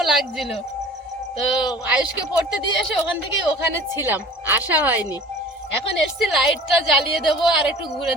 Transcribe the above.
লাগছিল। তো আয়ুষকে পড়তে দিয়ে এসে ওখান থেকে ওখানে ছিলাম, আসা হয়নি। এখন এসছি, লাইটটা জ্বালিয়ে দেবো আর একটু ঘুরে।